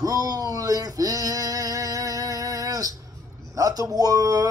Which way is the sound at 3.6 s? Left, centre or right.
Right.